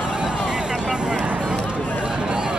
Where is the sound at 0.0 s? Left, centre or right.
Right.